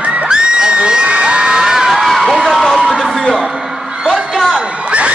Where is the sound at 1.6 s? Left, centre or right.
Centre.